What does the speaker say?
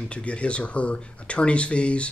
To get his or her attorney's fees.